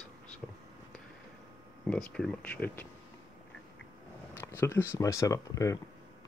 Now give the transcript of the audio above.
So that's pretty much it. So this is my setup.